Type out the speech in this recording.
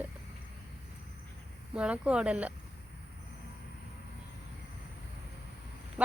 മണക്കും അവിടെ എല്ലാം.